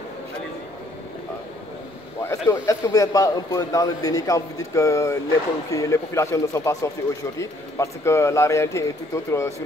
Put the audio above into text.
Bon, est-ce que vous n'êtes pas un peu dans le déni quand vous dites que les populations ne sont pas sorties aujourd'hui? Parce que la réalité est tout autre sur